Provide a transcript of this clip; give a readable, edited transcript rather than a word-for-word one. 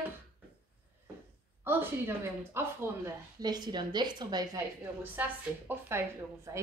Als je die dan weer moet afronden, ligt die dan dichter bij €5,60 of €5,65.